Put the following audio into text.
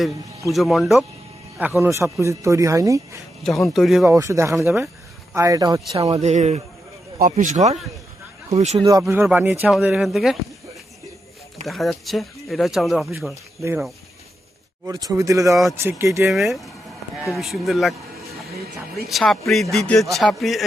পুজো মণ্ডপ এখনও সব কিছু তৈরি হয়নি, যখন তৈরি হবে অবশ্যই দেখানো যাবে। আর এটা হচ্ছে আমাদের অফিস ঘর, খুবই সুন্দর অফিস ঘর বানিয়েছে আমাদের এখান থেকে, দেখা যাচ্ছে। এটা হচ্ছে আমাদের অফিস ঘর, দেখে নাও। ওর ছবি তুলে দেওয়া হচ্ছে কেটিএম এ, খুবই সুন্দর লাগ। ছাপড়ি, দ্বিতীয় ছাপড়ি।